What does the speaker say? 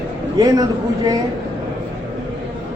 ಏನದು ಪೂಜೆ?